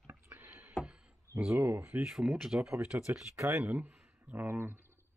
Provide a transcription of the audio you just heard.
So, wie ich vermutet habe, habe ich tatsächlich keinen.